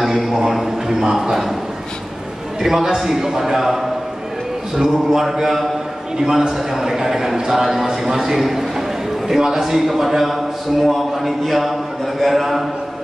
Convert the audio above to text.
Kami mohon dimaafkan. Terima kasih kepada seluruh keluarga di mana saja mereka dengan caranya masing-masing. Terima kasih kepada semua panitia penyelenggara.